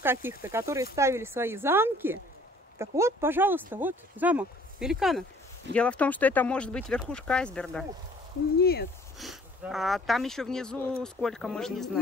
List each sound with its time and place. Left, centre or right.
0.0 s a woman's voice: centre
8.5 s speech: left
9.2 s speech: centre